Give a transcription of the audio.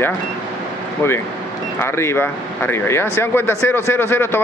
¿Ya? Muy bien. Arriba, arriba, ¿ya? ¿Se dan cuenta? 0, 0, 0. Esto va.